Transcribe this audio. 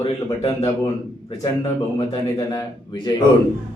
Button दाबून प्रचंड बहुमताने त्यांना विजयी होऊन.